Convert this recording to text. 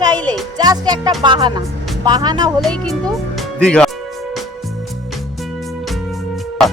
চাইলে জাস্ট একটা বাহানা, বাহানা হলেই কিন্তু দীঘা।